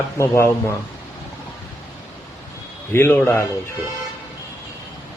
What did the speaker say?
આત્મભાવમાં હિલોળા લો છો.